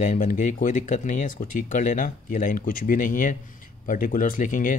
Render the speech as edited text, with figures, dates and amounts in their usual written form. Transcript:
Line बन गई, कोई दिक्कत नहीं है, इसको ठीक कर लेना, ये लाइन कुछ भी नहीं है। पर्टिकुलर्स लिखेंगे।